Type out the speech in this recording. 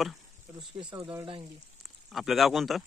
ऋषिकेश सौदाळ डांगे. आपलं गाव कोणतं?